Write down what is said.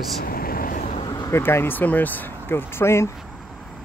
Where Guyanese swimmers go to train.